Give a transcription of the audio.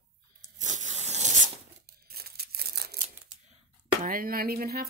I did not even have